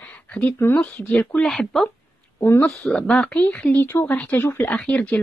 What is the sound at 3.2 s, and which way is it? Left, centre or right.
Speech, left.